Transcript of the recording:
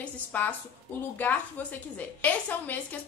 Esse espaço, o lugar que você quiser. Esse é o mês que as